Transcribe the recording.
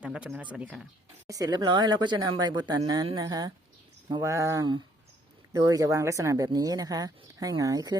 ตามรับชมนะคะสวัสดีค่ะ เสร็จเรียบร้อยเราก็จะนำใบโบตันนั้นนะคะ มาวาง โดยจะวางลักษณะแบบนี้นะคะ ให้หงายขึ้น